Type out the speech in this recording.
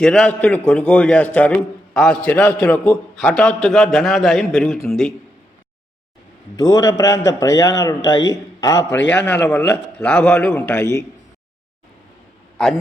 స్థిరాస్తులు కొనుగోలు చేస్తారు. ఆ స్థిరాస్తులకు హఠాత్తుగా ధనాదాయం పెరుగుతుంది. దూర ప్రాంత ప్రయాణాలు ఉంటాయి. ఆ ప్రయాణాల వల్ల లాభాలు ఉంటాయి.